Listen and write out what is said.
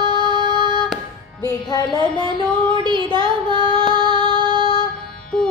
ವಿಠಲನ ನೋಡಿದವ.